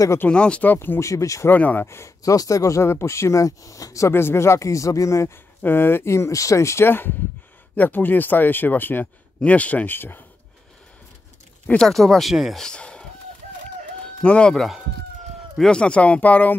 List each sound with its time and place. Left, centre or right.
0.3 s speech: centre
0.7 s speech: left
1.5 s speech: left
1.9 s speech: left
4.1 s speech: left
5.6 s speech: left
9.9 s speech: left
11.8 s speech: centre
12.6 s speech: centre
14.0 s chicken: centre
14.5 s speech: centre; by 16.5 s left